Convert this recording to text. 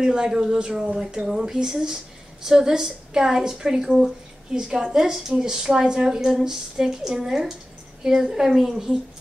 Lego, those are all like their own pieces. So this guy is pretty cool. He's got this, and he just slides out. He doesn't stick in there. He does. I mean, he.